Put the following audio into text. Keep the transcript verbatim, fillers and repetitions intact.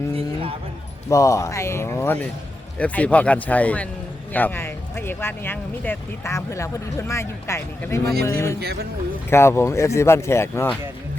มบ่อ๋อนี่ FC พ่อกันชัย มัน ครับ ยังไงพระเอกว่ายังมีแต่ติดตามเพิ่นแล้วพอดีเพิ่นมาอยู่ไก่นี่ก็เลยมาเบิ่ง ครับผม FC บ้านแขกเนาะ